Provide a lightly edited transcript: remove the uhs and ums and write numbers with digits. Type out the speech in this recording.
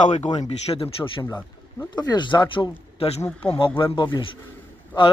Gołębie, 7 czy 8 lat. No to wiesz, zaczął, też mu pomogłem, bo wiesz, ale.